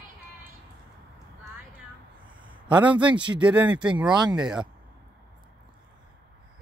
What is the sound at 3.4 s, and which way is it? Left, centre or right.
Speech, centre.